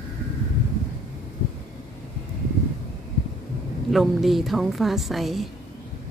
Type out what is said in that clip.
ลมดีท้องฟ้าใส